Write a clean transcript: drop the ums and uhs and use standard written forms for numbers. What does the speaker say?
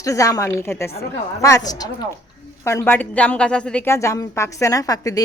জাম আমি খাইতেছি ফার্স্ট, কারণ বাড়িতে জাম গাছ আছে দেখা জাম পাকছে না, পাকতে।